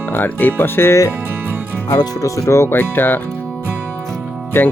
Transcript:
আর এই পাশে আরো ছোট ছোট কয়েকটা ট্যাঙ্ক।